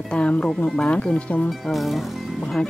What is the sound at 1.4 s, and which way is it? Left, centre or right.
Cricket, centre.